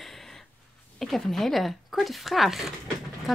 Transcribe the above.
Ik heb een hele korte vraag. Kan